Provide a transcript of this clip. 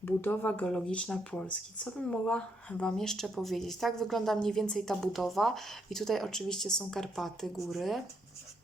Budowa geologiczna Polski. Co bym mogła Wam jeszcze powiedzieć? Tak wygląda mniej więcej ta budowa. I tutaj oczywiście są Karpaty, góry.